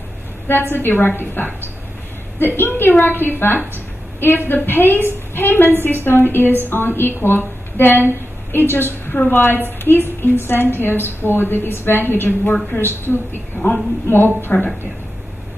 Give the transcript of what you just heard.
That's a direct effect. The indirect effect, if the payment system is unequal, then it just provides disincentives for the disadvantaged workers to become more productive.